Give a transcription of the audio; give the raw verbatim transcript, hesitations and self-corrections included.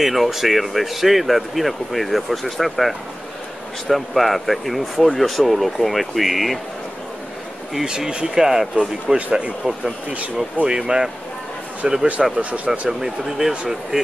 Meno serve. Se la Divina Commedia fosse stata stampata in un foglio solo come qui, il significato di questo importantissimo poema sarebbe stato sostanzialmente diverso e